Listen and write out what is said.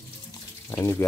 Nah, ini.